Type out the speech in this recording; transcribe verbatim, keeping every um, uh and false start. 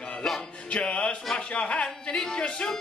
Along. Just wash your hands and eat your soup.